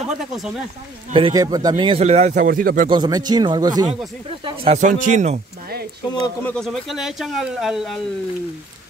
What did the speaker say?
Fuerte consomé. Pero es que pues, también eso le da el saborcito, pero el consomé chino, algo así. Algo así. Sazón chino. Como el consomé que le echan al.